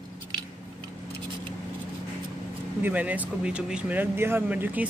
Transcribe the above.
ये मैंने इसको बीचों बीच में रख दिया है। मिर्च की।